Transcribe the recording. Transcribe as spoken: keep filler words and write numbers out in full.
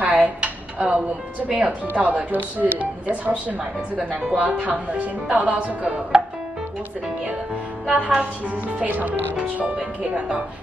呃，我们这边有提到的，就是你在超市买的这个南瓜汤呢，先倒到这个锅子里面了。那它其实是非常浓稠的，你可以看到。